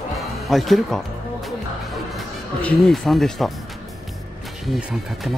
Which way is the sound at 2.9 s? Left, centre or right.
Centre.